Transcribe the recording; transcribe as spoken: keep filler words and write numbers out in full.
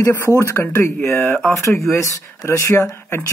The fourth country uh, after U S, Russia and